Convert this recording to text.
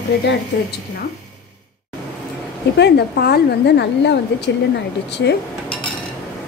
ப்ரெட்டாக எடுத்து வச்சுக்கலாம். இப்போ இந்த பால் வந்து நல்லா வந்து சில்லுன்னு ஆகிடுச்சு.